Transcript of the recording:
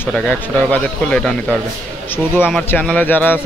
টাকা, 100 টাকা বাজেট করলে এটাও নিতে পারবেন। শুধু আমার চ্যানেলে যারা আছে।